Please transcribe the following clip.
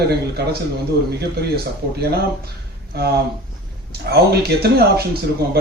எங்களுக்கு கிடைச்சது வந்து ஒரு மிகப்பெரிய சப்போர்ட். ஏன்னா அவங்களுக்கு எத்தனையோ ஆப்ஷன்ஸ் இருக்கும்.